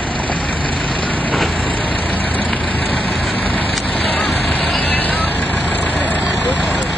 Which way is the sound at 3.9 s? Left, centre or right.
Left.